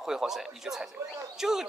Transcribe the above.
挥好噻，你就采摘，就。